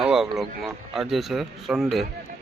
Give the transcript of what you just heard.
નવા વ્લોગમાં. આજે છે સન્ડે.